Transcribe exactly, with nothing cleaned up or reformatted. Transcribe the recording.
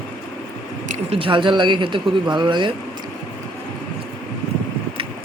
একটু ঝাল ঝাল লাগে, খেতে খুবই ভালো লাগে।